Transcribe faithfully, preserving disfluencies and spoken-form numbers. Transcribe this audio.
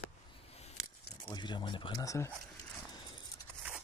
Dann brauche ich wieder meine Brennnessel.